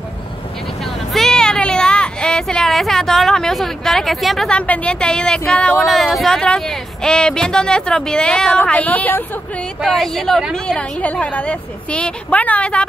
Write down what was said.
Sí, en realidad se le agradecen a todos los amigos suscriptores que siempre están pendientes ahí de cada uno de nosotros, viendo nuestros videos ahí. Los que no se han suscrito, allí los miran y se les agradece. Sí, bueno, me estaba